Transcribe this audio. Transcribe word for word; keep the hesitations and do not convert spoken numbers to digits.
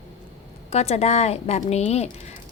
ก็จะได้แบบนี้